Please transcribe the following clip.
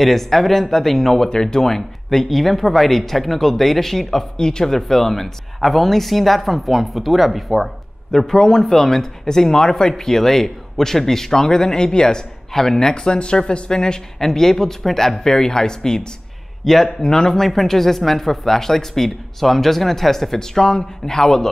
It is evident that they know what they're doing. They even provide a technical datasheet of each of their filaments. I've only seen that from FormFutura before. Their Pro 1 filament is a modified PLA, which should be stronger than ABS, have an excellent surface finish, and be able to print at very high speeds. Yet, none of my printers is meant for flash-like speed, so I'm just gonna test if it's strong and how it looks.